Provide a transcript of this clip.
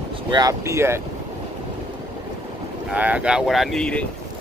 It's where I be at. I got what I needed.